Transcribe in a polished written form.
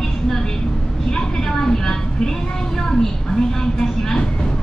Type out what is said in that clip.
ですので、開くドアには触れないようにお願いいたします。